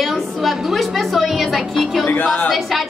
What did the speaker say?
A duas pessoinhas aqui que eu não posso deixar de